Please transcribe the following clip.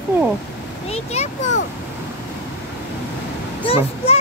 Be careful. Don't splash.